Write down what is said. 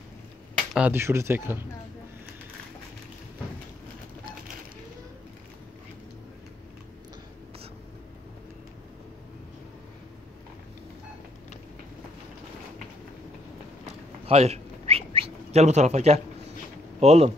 Aa, düşürdü tekrar. Hayır. Gel bu tarafa gel. Oğlum.